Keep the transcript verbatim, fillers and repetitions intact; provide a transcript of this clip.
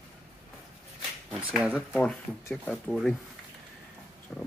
Một xe rất ngon, chiếc Touring.